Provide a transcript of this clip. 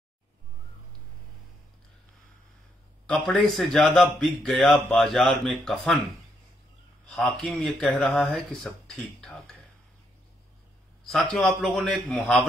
कपड़े से ज्यादा बिक गया बाजार में कफन, हाकिम ये कह रहा है कि सब ठीक ठाक है। साथियों, आप लोगों ने एक मुहावरा